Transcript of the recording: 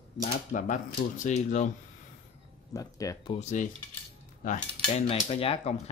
Bát là bát Fuji luôn, bát kẹp Fuji. Rồi cây này có giá công.